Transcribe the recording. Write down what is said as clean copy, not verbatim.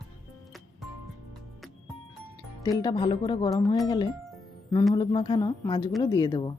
তেলটা ভালো করে গরম হয়ে গেলে নুন হলুদ মাখানো মাছগুলো দিয়ে দেবো।